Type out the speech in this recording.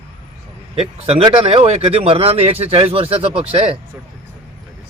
एक संघटन आहे हो, हे कधी मरणार नाही. 140 वर्षाचा पक्ष आहे.